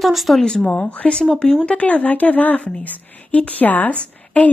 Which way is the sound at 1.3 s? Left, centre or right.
Centre.